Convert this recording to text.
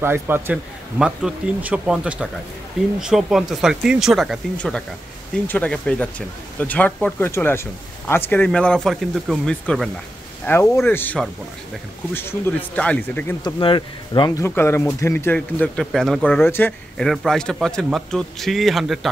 Price পাচ্ছেন মাত্র 350 টাকায়, 350, সরি 300 টাকা, 300 টাকা, 300 টাকা পেয়ে যাচ্ছেন। তো ঝটপট করে চলে আসুন, আজকের এই মেলার অফার কিন্তু কেউ মিস করবেন না। ওরে সর্বনাশ, দেখেন খুবই সুন্দর স্টাইলিশ, এটা কিন্তু আপনার রংধনু কালারের মধ্যে নিচে কিন্তু একটা প্যানেল করা রয়েছে। এটার প্রাইসটা পাচ্ছেন মাত্র 300 টাকা।